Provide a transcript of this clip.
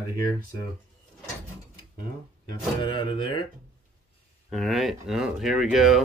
Out of here, so well, got that out of there. All right, well, here we go.